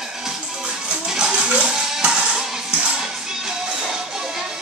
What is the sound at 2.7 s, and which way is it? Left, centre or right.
Music, centre.